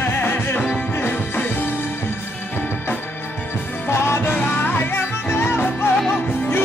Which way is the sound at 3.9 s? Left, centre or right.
Left.